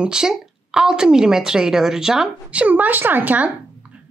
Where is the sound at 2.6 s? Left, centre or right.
Right.